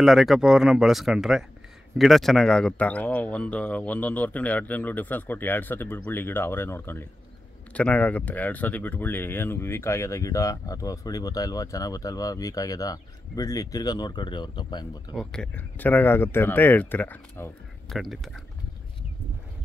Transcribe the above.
Areca ಪವರ್ನ ಬಳಸ್ಕೊಂಡ್ರೆ ಗಿಡ ಚೆನ್ನಾಗಾಗುತ್ತಾ? ಒಂದೊಂದುವರೆ ತಿಂಗಳು 2 ತಿಂಗಳು ಡಿಫ್ರೆನ್ಸ್ ಕೊಟ್ಟು 2 ಸತಿ ಬಿಟ್ಬಿಡ್ಲಿ ಗಿಡ, ಅವರೇ ನೋಡ್ಕೊಳ್ಳಿ, ಚೆನ್ನಾಗಾಗುತ್ತೆ. 2 ಸತಿ ಬಿಟ್ಬಿಡ್ಲಿ, ಏನು ವೀಕ್ ಆಗ್ಯದ ಗಿಡ ಅಥವಾ ಸುಳಿ ಬರ್ತಾ ಇಲ್ವಾ, ಚೆನ್ನಾಗಿ ಬರ್ತಾ ಇಲ್ವಾ, ವೀಕ್ ಆಗ್ಯದ ಬಿಡಲಿ, ತಿರ್ಗಾ ನೋಡ್ಕೊಳ್ರಿ ಅವ್ರ ದಪ್ಪ ಹೆಂಗೆ ಬರ್ತದೆ. ಓಕೆ, ಚೆನ್ನಾಗಾಗುತ್ತೆ ಅಂತ ಹೇಳ್ತೀರಾ? ಹೌದು, ಖಂಡಿತ.